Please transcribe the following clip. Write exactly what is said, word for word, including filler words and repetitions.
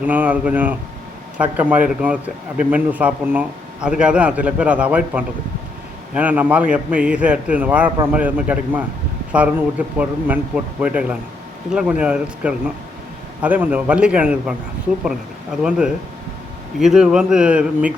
அது கொஞ்சம் சக்கை மாதிரி இருக்கும், அப்படி மென்று சாப்பிட்ணும். அதுக்காக தான் சில பேர் அதை அவாய்ட் பண்ணுறது. ஏன்னா நம்ம ஆளுங்க எப்பவுமே ஈஸியாக எடுத்து இந்த வாழைப்பழம் மாதிரி எதுவுமே கிடைக்குமா, சருன்னு ஊற்றி போட்டு மென்று போட்டு போயிட்டே இருக்கலாங்க. இதெல்லாம் கொஞ்சம் ரிஸ்க் எடுக்கணும். அதே மாதிரி இந்த வள்ளிக்கிழங்கு இருப்பாங்க, சூப்பருங்க அது. அது வந்து இது வந்து மிக்ஸ்.